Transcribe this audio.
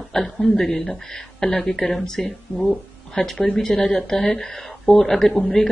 अल्हम्दुलिल्लाह अल्लाह के करम से वो हज पर भी चला जाता है। और अगर उम्रे का।